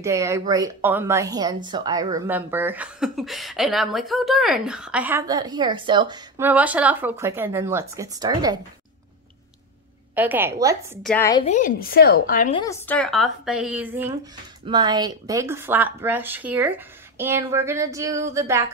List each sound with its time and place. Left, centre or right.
0.0 s speech: centre
10.1 s speech: centre
11.0 s a woman's voice: centre
11.4 s a woman's voice: left
12.5 s a woman's voice: centre
14.7 s speech: centre